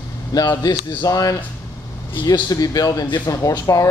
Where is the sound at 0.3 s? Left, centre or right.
Left.